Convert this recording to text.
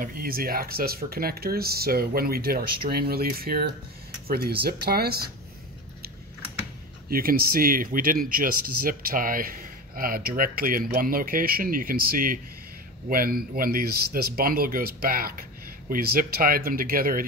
Of easy access for connectors. So when we did our strain relief here for these zip ties, you can see we didn't just zip tie directly in one location. You can see when this bundle goes back, we zip tied them together at